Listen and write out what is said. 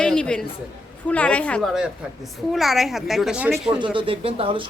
নিবেন। ফুল 2.5 হাত। ফুল 2.5 হাত থাকতেছে। ফুল 2.5 হাত দেখেন, অনেক সুন্দর। পর্যন্ত দেখবেন তাহলে।